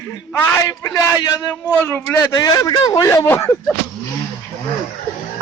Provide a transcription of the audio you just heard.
Ай, бля, я не можу, блядь, та я така хуя.